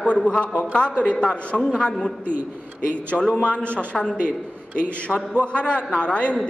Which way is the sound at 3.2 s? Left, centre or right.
Left.